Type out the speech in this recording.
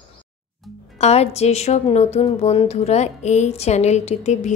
আর যেসব নতুন বন্ধুরা এই চ্যানেলটিতে